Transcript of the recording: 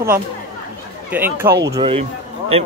Come on. Get in cold room. In